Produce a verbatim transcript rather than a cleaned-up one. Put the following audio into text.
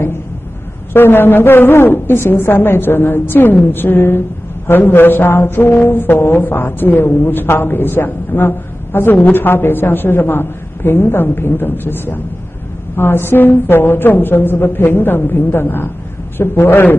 所以呢，能够入一行三昧者呢，尽知恒河沙诸佛法界无差别相，有没有？它是无差别相，是什么？平等平等之相啊！心佛众生是不是平等平等啊？是不二。